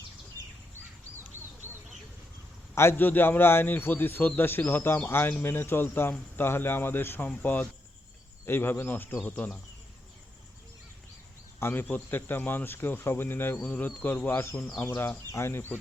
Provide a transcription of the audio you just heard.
আজ যদি আমরা আইনের প্রতি শ্রদ্ধাশীল হতাম, আইন মেনে চলতাম, তাহলে আমাদের সম্পদ এইভাবে নষ্ট হতো না। আমি প্রত্যেকটা মানুষকেও সবিনয় অনুরোধ করব, আসুন আমরা আইনের প্রতি।